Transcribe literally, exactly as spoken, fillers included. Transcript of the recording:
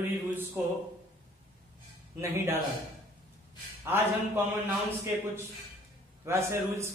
Rules को नहीं डाला। आज हम कॉमन नाउन्स के कुछ वैसे रूल्स।